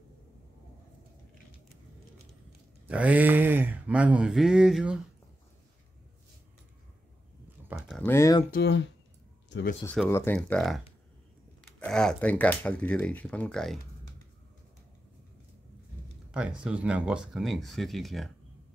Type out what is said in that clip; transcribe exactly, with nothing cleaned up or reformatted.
Aí, mais um vídeo. Apartamento. Deixa eu ver se o celular tem, tá. Ah, tá encaixado aqui direitinho pra não cair. Apareceu uns negócios que eu nem sei o que que é.